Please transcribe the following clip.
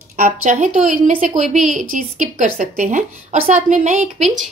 आप चाहें तो इनमें से कोई भी चीज़ स्किप कर सकते हैं। और साथ में मैं एक पिंच